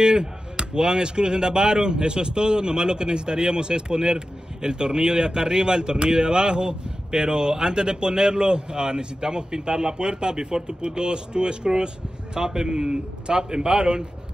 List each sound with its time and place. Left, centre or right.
0.0 s speech: right